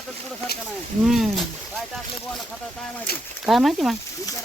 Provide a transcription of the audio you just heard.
पुढं सारखं नाही. काय टाकले बुवा खाता काय माहिती. काय माहिती माय.